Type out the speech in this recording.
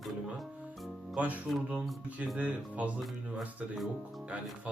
Bölüme. Başvurdum. Türkiye'de fazla bir üniversitede yok. Yani.